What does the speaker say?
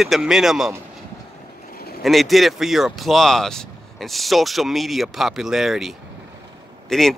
The minimum. And they did it for your applause and social media popularity. They didn't.